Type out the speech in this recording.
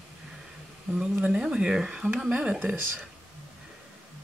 Remove the nail here. I'm not mad at this.